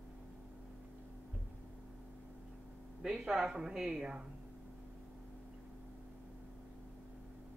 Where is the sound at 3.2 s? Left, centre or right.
Centre.